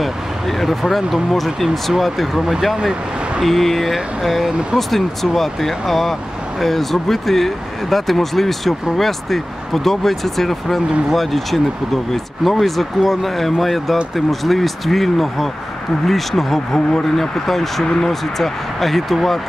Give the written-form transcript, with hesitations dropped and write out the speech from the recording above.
Референдум можуть ініціювати громадяни і не просто ініціювати, а зробити, дати можливість його провести, подобається цей референдум владі чи не подобається. Новий закон має дати можливість вільного публічного обговорення питань, що виносяться, агітувати.